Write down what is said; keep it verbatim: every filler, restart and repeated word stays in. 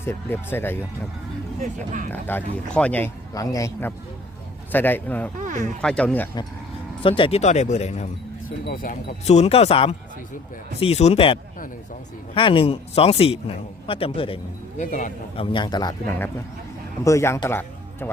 เสร็จเรียบใส่ได้อยู่นะครับ หน้าตาดีข้อใหญ่หลังใหญ่นะครับ ใส่ได้นะครับเป็นควายเจ้าเนื้อนะครับ สนใจติดต่อได้เบอร์ใดนะครับ ศูนย์เก้าสามครับ ศูนย์เก้าสาม สี่ศูนย์แปด สี่ศูนย์แปด ห้าหนึ่งสองสี่ครับ ห้าหนึ่งสองสี่มาแต่อำเภอใด เลี้ยงตลาดครับ เอายางตลาดพี่น้องนะครับนะอำเภอยางตลาดจังหวัด